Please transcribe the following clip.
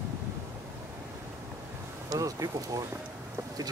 What are those people for?